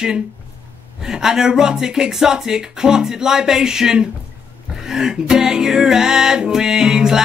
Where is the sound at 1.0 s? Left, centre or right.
Centre.